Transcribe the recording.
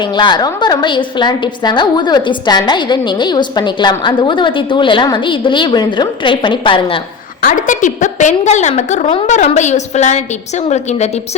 ரொம்ப ரொம்ப யூஸ்ஃபுல்லான டிப்ஸ் தாங்க. ஊதுவத்தி ஸ்டாண்டாக இதை நீங்கள் யூஸ் பண்ணிக்கலாம். அந்த ஊதுவத்தி தூள் எல்லாம் வந்து இதுலேயே விழுந்துரும். ட்ரை பண்ணி பாருங்க. அடுத்த டிப்பு, பெண்கள் நமக்கு ரொம்ப ரொம்ப யூஸ்ஃபுல்லான டிப்ஸ். உங்களுக்கு இந்த டிப்ஸ்